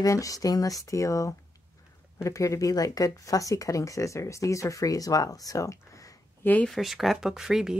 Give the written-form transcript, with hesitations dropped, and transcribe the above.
Inch stainless steel, would appear to be like good fussy cutting scissors. These were free as well, so yay for scrapbook freebies.